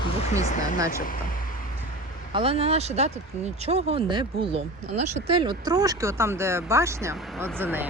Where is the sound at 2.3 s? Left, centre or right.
Right.